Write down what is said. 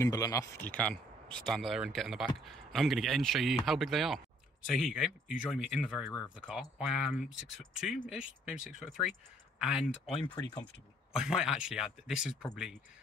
Nimble enough, you can stand there and get in the back. And I'm going to get in and show you how big they are. So here you go, you join me in the very rear of the car. I am 6'2"-ish, maybe 6'3", and I'm pretty comfortable. I might actually add that this is probably